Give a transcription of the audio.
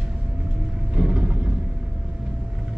(no speech)